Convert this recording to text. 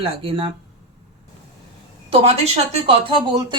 লাগে না। তোমাদের সাথে কথা বলতে।